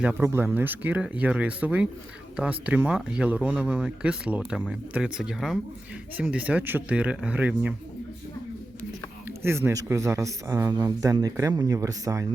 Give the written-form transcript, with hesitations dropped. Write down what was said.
Для проблемної шкіри є рисовий та з трьома гіалуроновими кислотами. 30 грам, 74 гривні. Зі знижкою зараз денний крем універсальний.